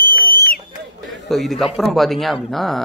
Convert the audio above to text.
so இதுக்கப்புறம் பார்த்தீங்க அப்படின்னா